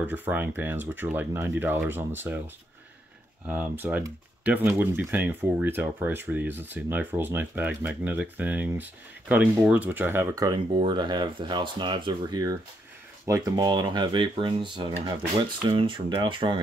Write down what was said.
Larger frying pans, which are like $90 on the sales. So I definitely wouldn't be paying full retail price for these. Let's see, knife rolls, knife bags, magnetic things, cutting boards, which I have a cutting board. I have the house knives over here. Like them all. I don't have aprons. I don't have the whetstones from Dalstrong.